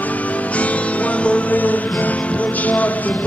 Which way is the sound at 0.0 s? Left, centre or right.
Left.